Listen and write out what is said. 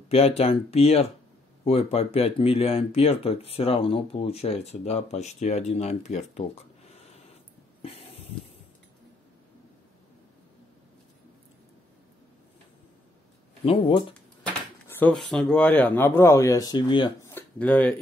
5 ампер, ой, по 5 миллиампер, то это все равно получается, да, почти 1 ампер ток. Ну вот, собственно говоря, набрал я себе для